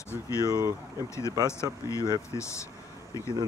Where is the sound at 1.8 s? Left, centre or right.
Left.